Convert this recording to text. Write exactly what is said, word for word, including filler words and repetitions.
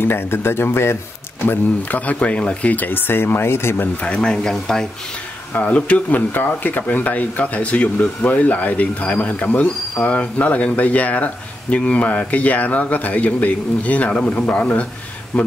Diễn đàn tinh tế chấm vn. Mình có thói quen là khi chạy xe máy thì mình phải mang găng tay. À, lúc trước mình có cái cặp găng tay có thể sử dụng được với lại điện thoại màn hình cảm ứng. À, nó là găng tay da đó, nhưng mà cái da nó có thể dẫn điện như thế nào đó mình không rõ nữa. Mình.